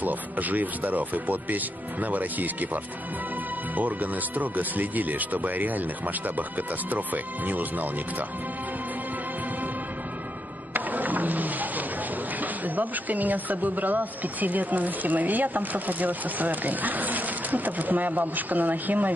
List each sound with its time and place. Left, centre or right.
0.0 s speech: right
10.7 s a sound: right
12.4 s speech: right